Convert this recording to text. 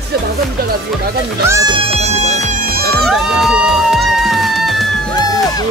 진짜 나갑니다. 나중에 나갑니다. 나갑니다. 나갑니다. 안녕하세요. 네,